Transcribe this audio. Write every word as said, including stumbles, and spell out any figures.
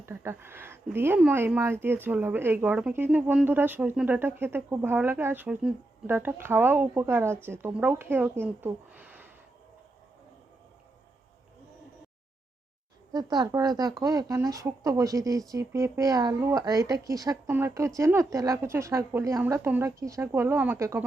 ডাঁটা দিয়ে এই মাছ দিয়ে ঝোল হবে। এই গরমে কিন্তু বন্ধুরা সজনে ডাঁটা খেতে খুব ভালো লাগে, আর সজনে ডাঁটা খাওয়াও উপকার আছে, তোমরাও খেয়েও কিন্তু। তো তারপরে দেখো এখানে শুক্তো বসিয়ে দিয়েছি, পেঁপে, আলু। আর এটা কী শাক তোমরা কেউ চেনো? তেলাকুচো শাক বলি আমরা, তোমরা কী শাক বলো আমাকে কমেন্ট।